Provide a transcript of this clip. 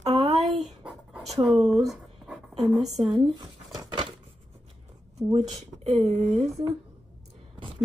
I chose MSN, which is